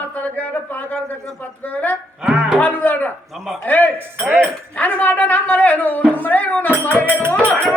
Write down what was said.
తలకాయ పాకాలు కట్టిన పత్తుకోలే వాళ్ళు. దాని మాట నమ్మలేను, నమ్మలేను, నమ్మలేను.